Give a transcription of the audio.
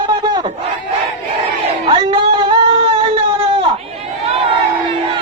ಅನ್ಯಾಯ, ಅನ್ಯಾಯ.